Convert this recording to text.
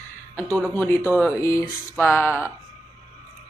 Ang tulog mo dito is pa.